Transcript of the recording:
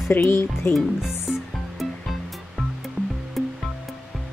Three things.